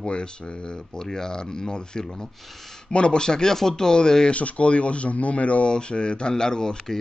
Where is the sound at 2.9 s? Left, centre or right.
Left.